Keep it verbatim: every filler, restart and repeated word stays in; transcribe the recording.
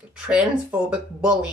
Transphobic bully.